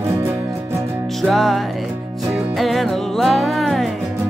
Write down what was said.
Try to analyze.